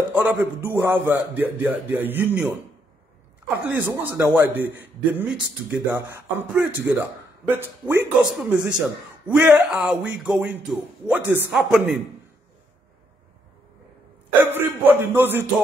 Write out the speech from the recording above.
Other people do have their union. At least once in a while, they meet together and pray together. But we gospel musicians, where are we going to? What is happening? Everybody knows it all.